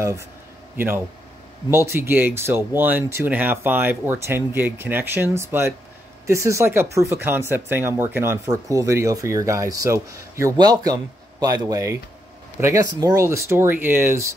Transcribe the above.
Of, you know, multi-gig, so 1, 2.5, 5, or 10 gig connections. But this is like a proof of concept thing I'm working on for a cool video for your guys. So you're welcome, by the way. But I guess moral of the story is,